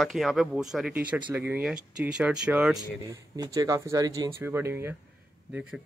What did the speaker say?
बाकी यहाँ पे बहुत सारी टी शर्ट्स लगी हुई हैं, T shirt, shirts, नीचे काफ़ी सारी जीन्स भी पड़ी हुई हैं, देख सकते।